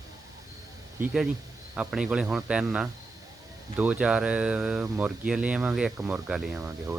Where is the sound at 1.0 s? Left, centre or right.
Centre.